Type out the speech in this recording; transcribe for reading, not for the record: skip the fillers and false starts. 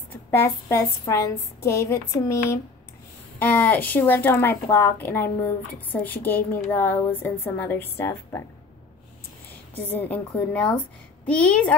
Best, best friends gave it to me. She lived on my block and I moved, so she gave me those and some other stuff, but doesn't include nails. These are